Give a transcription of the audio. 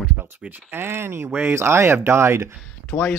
Much about Swedish. Anyways, I have died twice.